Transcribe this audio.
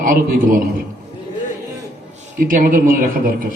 আরো বেগবান হবে। এটি আমাদের মনে রাখা দরকার।